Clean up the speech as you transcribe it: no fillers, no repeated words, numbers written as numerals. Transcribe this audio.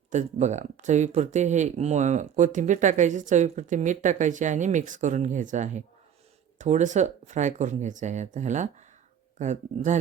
तर बघा, चवीपुरते हे कोथिंबीर टाकायची, चवीपुरते मीठ टाकायचे आणि मिक्स करून घ्यायचं आहे. थोडंसं फ्राय करून घ्यायचं आहे. आता ह्याला झाले.